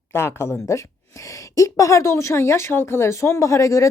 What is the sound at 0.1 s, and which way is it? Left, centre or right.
A woman's voice, left.